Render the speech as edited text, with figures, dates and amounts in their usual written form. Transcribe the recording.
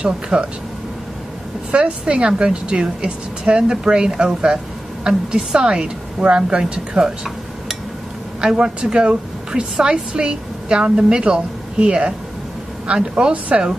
Cut. The first thing I'm going to do is to turn the brain over and decide where I'm going to cut. I want to go precisely down the middle here and also